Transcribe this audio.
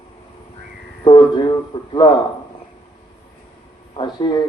तो जीव सुटला अशी.